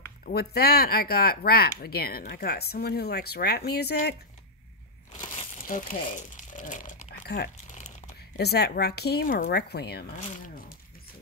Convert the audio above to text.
With that, I got rap again. I got someone who likes rap music. Okay, I got, is that Rakim or Requiem? I don't know.